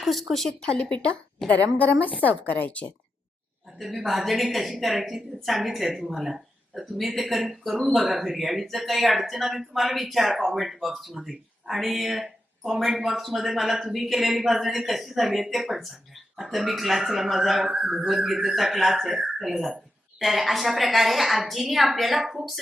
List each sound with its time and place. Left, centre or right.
0.0 s speech: centre
1.5 s a woman's voice: left
4.0 s speech: centre